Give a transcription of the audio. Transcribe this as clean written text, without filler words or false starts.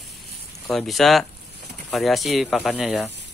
Kalau bisa variasi pakannya ya.